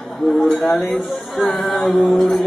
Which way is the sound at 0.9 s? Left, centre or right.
Centre.